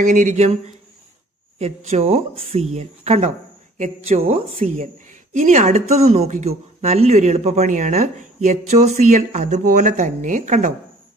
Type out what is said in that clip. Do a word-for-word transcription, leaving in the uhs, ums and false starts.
എങ്ങനെ ഇരിക്കും? H O C L. കണ്ടോ? H O C L. ഇനി അടുത്തത് നോക്കിക്കോ, നല്ലൊരു എളുപ്പപ്പണിയാണ്. H O C L അതുപോലെ തന്നെ കണ്ടോ?